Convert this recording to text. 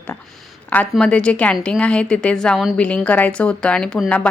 आतमध्ये जे कॅन्टीन आहे तिथे जाऊन बिलिंग करायचं होतं आणि पुन्हा.